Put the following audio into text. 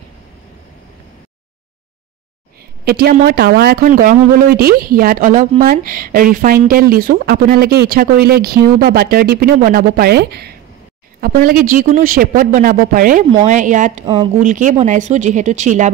এতিয়া মই টাৱা এখন গৰম হ'বলৈ দি ইয়াত অলপমান ৰিফাইন তেল দিছোঁ। আপোনালোকে ইচ্ছা কৰিলে ঘিউ বা বাটাৰ দি পিনেও বনাব পাৰে। আপোনালোকে যিকোনো শ্বেপত বনাব পাৰে। মই ইয়াত গোলকেই বনাইছোঁ, যিহেতু চিলা।